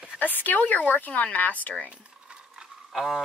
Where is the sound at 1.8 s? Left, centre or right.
Right.